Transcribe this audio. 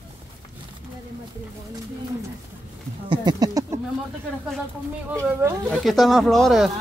Mi amor, ¿te quieres casar conmigo, bebé? Aquí están las flores.